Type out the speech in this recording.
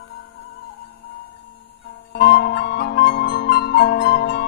(no speech)